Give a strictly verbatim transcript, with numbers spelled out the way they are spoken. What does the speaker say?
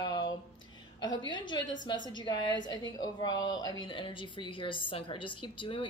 I hope you enjoyed this message, you guys. I think overall, I mean, the energy for you here is the Sun card. Just keep doing what